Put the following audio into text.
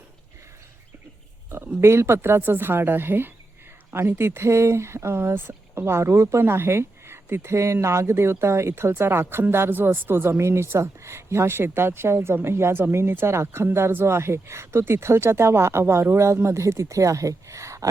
बेलपत्राचं झाड आहे आणि तिथे वारूळ पण आहे. तिथे नागदेवता इथलचा राखणदार जो असतो जमिनीचा, ह्या शेताच्या ह्या जमिनीचा राखणदार जो आहे तो तिथलच्या त्या वारुळामध्ये तिथे आहे.